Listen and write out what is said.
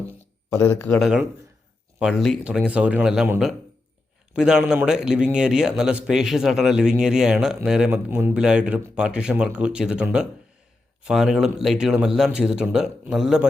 പലചരക്ക് കടകൾ, പള്ളി തുടങ്ങിയ സൗകര്യങ്ങളെല്ലാമുണ്ട്. അപ്പോൾ ഇതാണ് നമ്മുടെ ലിവിങ് ഏരിയ. നല്ല സ്പേഷ്യസ് ആയിട്ടുള്ള ലിവിങ് ഏരിയയാണ്. നേരെ മുൻപിലായിട്ടൊരു പാർട്ടീഷൻ വർക്ക് ചെയ്തിട്ടുണ്ട്. ഫാനുകളും ലൈറ്റുകളും എല്ലാം ചെയ്തിട്ടുണ്ട്. നല്ല.